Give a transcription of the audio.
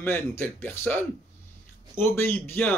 Ou telle personne obéit bien.